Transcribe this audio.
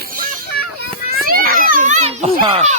Aha.